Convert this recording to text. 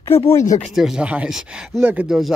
Good boy. Look at those eyes. Look at those